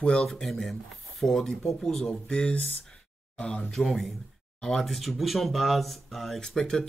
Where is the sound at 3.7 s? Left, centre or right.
Centre.